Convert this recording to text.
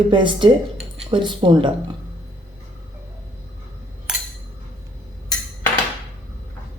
Paste ഒരു spoon ഇടാം.